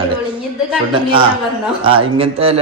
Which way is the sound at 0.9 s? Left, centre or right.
Centre.